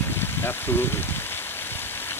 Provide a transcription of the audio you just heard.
Absolutely.